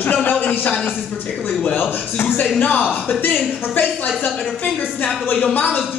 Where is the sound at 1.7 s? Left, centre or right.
Left.